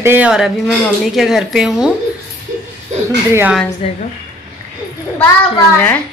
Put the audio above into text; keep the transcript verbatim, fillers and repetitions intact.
और अभी मैं मम्मी के घर पे हूँ। रियांश देखो खेल रहा है।